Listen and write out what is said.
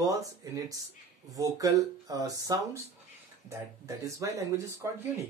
In its vocal sounds. That is why language is called unique.